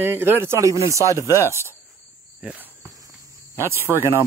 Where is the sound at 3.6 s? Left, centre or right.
Right.